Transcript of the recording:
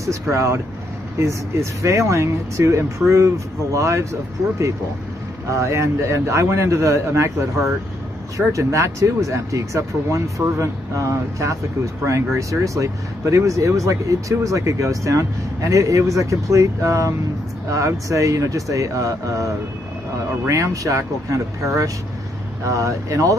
Crowd is failing to improve the lives of poor people. And I went into the Immaculate Heart Church, and that too was empty, except for one fervent Catholic who was praying very seriously. But it too was like a ghost town, and it was a complete, I would say, just a ramshackle kind of parish, and all.